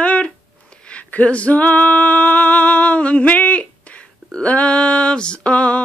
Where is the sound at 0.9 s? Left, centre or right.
Left.